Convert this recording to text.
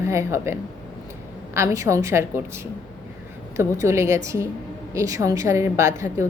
হবেন। আমি সংসার করছি, তবু চলে গেছি এই সংসারের বাধাকেও।